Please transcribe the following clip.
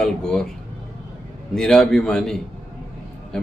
ગોર, નિરાભિમાની.